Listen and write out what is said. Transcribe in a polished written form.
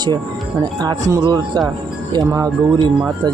છે અને આઠમું નોરતા એ મહાગૌરી માતાજી.